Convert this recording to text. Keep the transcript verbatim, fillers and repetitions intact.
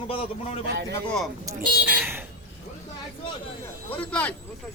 বাজার তো মোটামুটি বাড়তি না কম?